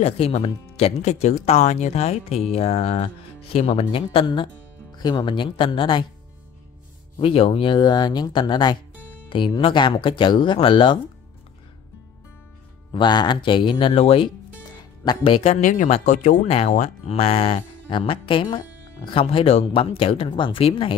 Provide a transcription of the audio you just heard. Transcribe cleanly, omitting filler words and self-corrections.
Là khi mà mình chỉnh cái chữ to như thế thì khi mà mình nhắn tin á, khi mà mình nhắn tin ở đây, ví dụ như nhắn tin ở đây thì nó ra một cái chữ rất là lớn. Và anh chị nên lưu ý, đặc biệt á, nếu như mà cô chú nào á, mà mắt kém á, không thấy đường bấm chữ trên cái bàn phím này.